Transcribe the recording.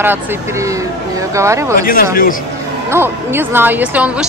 Рации переговариваются. Где наш Лёш? Ну, не знаю, если он вышел.